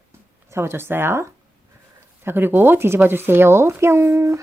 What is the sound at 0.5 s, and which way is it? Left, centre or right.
Speech, right.